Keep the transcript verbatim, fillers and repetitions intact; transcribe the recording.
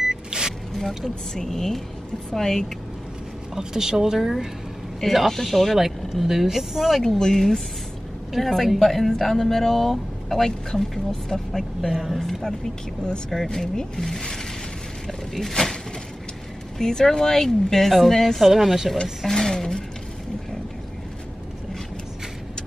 Y'all could see. It's like off the shoulder. Is it off the shoulder? Like loose? It's more like loose. It has like buttons down the middle. I like comfortable stuff like this. Yeah. That'd be cute with a skirt, maybe. That would be. These are like business. Oh, tell them how much it was. Oh, okay, okay.